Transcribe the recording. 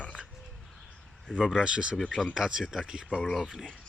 I wyobraźcie sobie plantację takich paulowni.